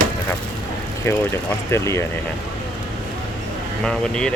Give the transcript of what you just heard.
นะครับ KO จากออสเตรเลียเนี่ยฮะ มาวันนี้